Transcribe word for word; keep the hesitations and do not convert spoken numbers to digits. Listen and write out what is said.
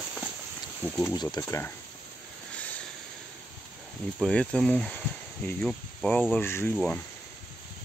Кукуруза такая. И поэтому ее положила.